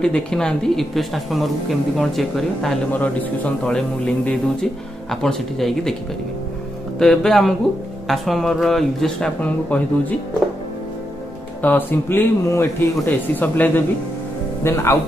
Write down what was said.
ଦେଖିନାହାନ୍ତି ୟୁପିଏସ୍ ଟ୍ରାନ୍ସଫର୍ମରକୁ କେମିତି କ'ଣ ଚେକ୍ କରିବେ, ତାହେଲେ ମୋର ଡିସ୍କ୍ରିପସନ୍ ତଳେ ମୁଁ ଲିଙ୍କ୍ ଦେଇଦେଉଛି, ଆପଣ ସେଠି ଯାଇକି ଦେଖିପାରିବେ। ତ ଏବେ ଆମକୁ ଟ୍ରାନ୍ସଫର୍ମରର ୟୁଜେସଟା ଆପଣଙ୍କୁ କହିଦେଉଛି। ତ ସିମ୍ପଲି ମୁଁ ଏଠି ଗୋଟେ ଏସି ସପ୍ଲାଏ ଦେବି, ଦେନ୍ ଆଉ।